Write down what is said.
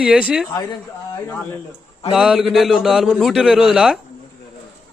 వేసి 4 నెలలు, 4 120 రోజులా?